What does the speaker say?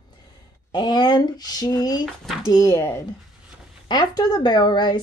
And she did. After the barrel race,